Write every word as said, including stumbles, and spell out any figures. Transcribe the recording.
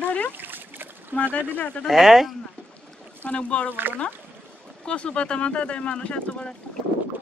ধরে মাথায় দিলে এতটা হ্যাঁ? অনেক বড় বড় না, কচু পাতা মাথায় দেয় মানুষ এত বড় একটা।